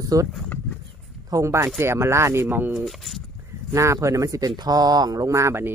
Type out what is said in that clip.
สุดท่งบ้านเจ๊อำมาลานี่ หม่องนาเพิ่นน่ะมันสิเป็นท้องลงมาบัดนี้